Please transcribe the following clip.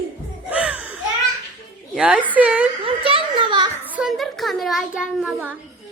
Yasin. Gəl buna bax. Söndür kamerayı, gəl buna bax.